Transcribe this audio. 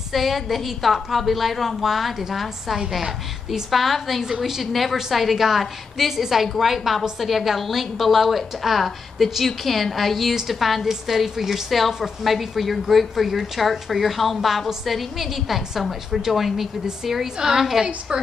Said that he thought probably later on, why did I say that? These 5 things that we should never say to God. This is a great Bible study. I've got a link below it that you can use to find this study for yourself, or maybe for your group, for your church, for your home Bible study. Mindy, thanks so much for joining me for this series. Thanks for